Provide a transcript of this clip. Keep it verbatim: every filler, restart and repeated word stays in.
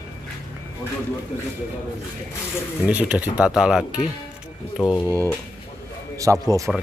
Ini sudah ditata lagi untuk subwoofer.